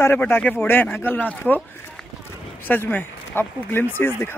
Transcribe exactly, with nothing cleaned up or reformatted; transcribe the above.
सारे पटाखे फोड़े हैं ना कल रात को, सच में आपको ग्लिम्पसेस दिखा।